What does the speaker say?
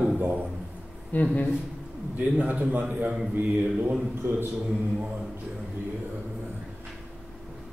Bauen. Denen hatte man irgendwie Lohnkürzungen und irgendwie.